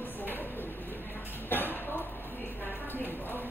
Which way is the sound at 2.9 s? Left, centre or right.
Left.